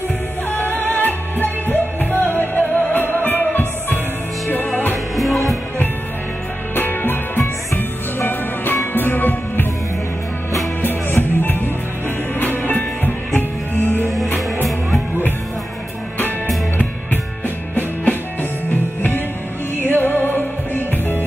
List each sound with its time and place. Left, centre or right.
0.5 s music: left
5.1 s music: centre
6.7 s music: left
10.8 s music: left
14.1 s music: centre
18.7 s music: left